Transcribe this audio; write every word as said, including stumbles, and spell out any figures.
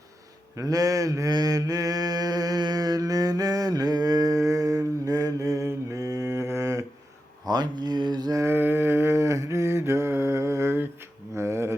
Le le le le le le le le le, hangi zehri dökme.